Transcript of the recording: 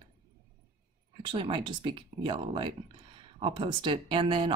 Actually, it might just be yellow light. I'll post it. And then